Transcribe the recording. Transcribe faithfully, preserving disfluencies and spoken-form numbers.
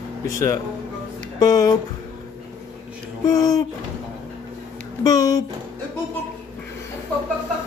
Dus uh, boop. Boop. Boop.